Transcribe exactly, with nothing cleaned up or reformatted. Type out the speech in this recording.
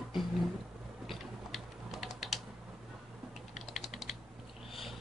And